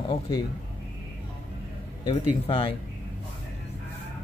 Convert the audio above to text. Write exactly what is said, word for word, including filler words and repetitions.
Okay, everything fine.